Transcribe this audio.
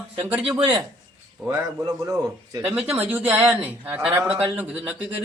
શંકરજી બોલ્યા? ઓય, બોલો બોલો. તમે કેમ હજુ સુધી આયા નહીં? આ તારે આપણે કાલનું કીધું નક્કી કર્યું.